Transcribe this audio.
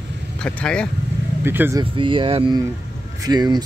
Pattaya because of the fumes.